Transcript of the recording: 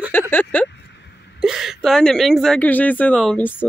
Tanem en güzel köşeyi sen almışsın.